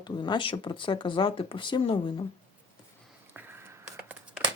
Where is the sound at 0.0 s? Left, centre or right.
Left.